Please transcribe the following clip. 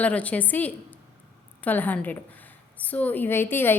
Colour వచ్చేసి 1200. So ఇవైతే ఇవి.